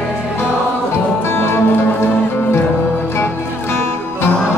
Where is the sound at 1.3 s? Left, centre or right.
Left.